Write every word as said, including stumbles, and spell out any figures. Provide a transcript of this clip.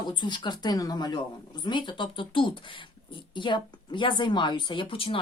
Оцю ж картину намальовану. Розумієте? Тобто тут я, я займаюся, я починаю.